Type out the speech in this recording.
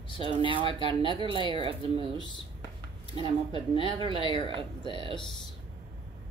So now I've got another layer of the mousse, and I'm going to put another layer of this.